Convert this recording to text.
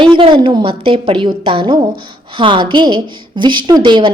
ಕೈಗಳನ್ನು ಮತ್ತೆ ಪಡೆಯುತ್ತಾನೋ ಹಾಗೆ ವಿಷ್ಣುದೇವನ.